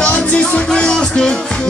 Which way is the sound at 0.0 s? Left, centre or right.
Left.